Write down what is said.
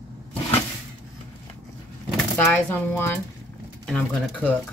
Size on one, and I'm going to cook.